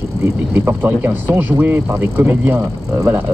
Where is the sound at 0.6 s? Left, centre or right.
Right.